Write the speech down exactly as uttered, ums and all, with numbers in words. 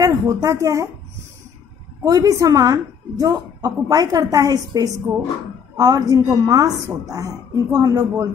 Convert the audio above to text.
होता क्या है? कोई भी सामान जो ऑक्यूपाई करता है स्पेस को और जिनको मास होता है, इनको हम लोग बोलते।